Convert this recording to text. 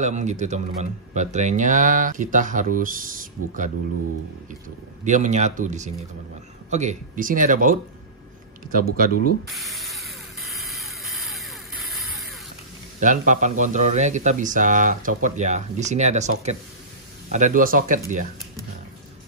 Gitu teman-teman. Baterainya kita harus buka dulu gitu. Dia menyatu di sini teman-teman. Oke, di sini ada baut. Kita buka dulu. Dan papan kontrolnya kita bisa copot ya. Di sini ada soket. Ada dua soket dia. Nah.